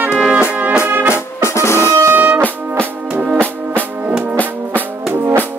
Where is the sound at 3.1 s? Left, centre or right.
Centre.